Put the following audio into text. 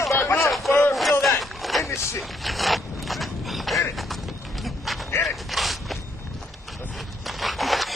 Watch out. Feel that. In this shit. In it. In it.